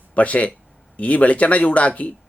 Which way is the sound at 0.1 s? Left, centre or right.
Left.